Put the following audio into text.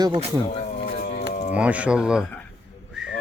Bakın. Maşallah.